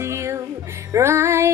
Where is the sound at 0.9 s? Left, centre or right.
Right.